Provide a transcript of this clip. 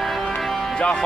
你知道。